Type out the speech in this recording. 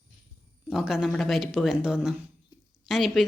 നോക്കാം നമ്മുടെ പരിപ്പ് വെന്തോന്ന്. ഞാനിപ്പോൾ.